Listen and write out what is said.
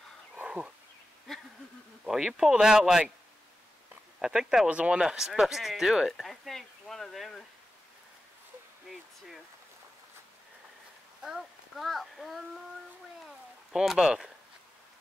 Well, you pulled out like, I think that was the one that was supposed to do it. I think one of them needs to. Oh, got one more web. Pull them both.